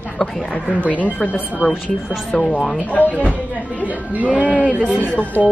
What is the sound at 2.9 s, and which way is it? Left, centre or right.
Speech, left.